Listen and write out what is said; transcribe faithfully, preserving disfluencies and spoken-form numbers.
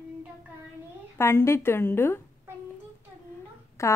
పండితుండు. పండితుండు.